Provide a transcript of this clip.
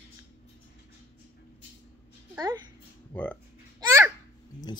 What?